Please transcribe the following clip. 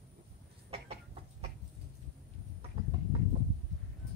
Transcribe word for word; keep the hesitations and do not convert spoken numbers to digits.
(no speech)